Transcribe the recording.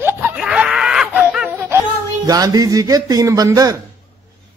गांधी जी के तीन बंदर।